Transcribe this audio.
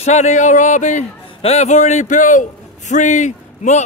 Saudi Arabia have already built 3